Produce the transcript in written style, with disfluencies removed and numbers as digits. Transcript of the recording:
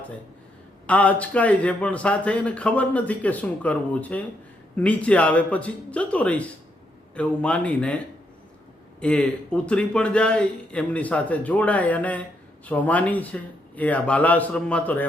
આ અચકાય છે, પણ સાથે એને ખબર નથી કે શું કરવું છે. નીચે આવે પછી જતો રહીશ એવું માનીને એ ઉતરી પણ જાય, એમની સાથે જોડાય અને સ્વમાની છે એ આ બાલાશ્રમમાં તો.